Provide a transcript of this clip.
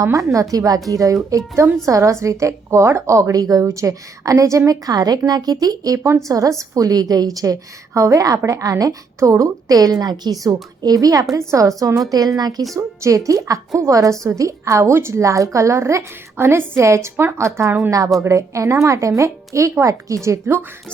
નથી બાકી રહ્યું. એકદમ સરસ રીતે ગોળ ઓગળી ગયું છે અને જે મેં ખારેક નાખી હતી એ પણ સરસ ફૂલી ગઈ છે. હવે આપણે આને થોડું તેલ નાખીશું. એ બી આપણે સરસોનું તેલ નાખીશું, જેથી આખું વરસ સુધી આવું જ લાલ કલર રહે અને સહેજ પણ અથાણું ના બગડે. એના માટે મેં એક વાટકી જેટલું.